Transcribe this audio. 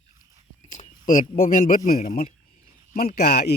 เปิดบ่แม่นเบิดมื้อนะ มันกะอีก